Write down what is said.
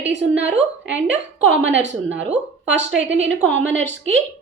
ఉన్నారు and commoners ఉన్నారు. First అయితే నేను కామనర్స్కి